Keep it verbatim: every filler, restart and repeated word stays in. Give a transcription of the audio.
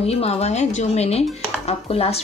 वही मावा है जो मैंने आपको लास्ट।